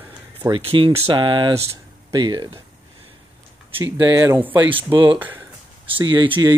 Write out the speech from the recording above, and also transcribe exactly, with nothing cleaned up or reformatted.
For a king-sized bed. Cheap Dad on Facebook, C H E A.